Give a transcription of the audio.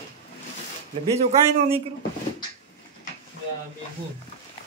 એટલે બીજું કાંઈ ન નીકળ્યું. આ બે ગુણ.